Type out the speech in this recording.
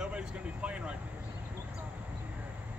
Nobody's going to be playing right there. So the shortstop's over here.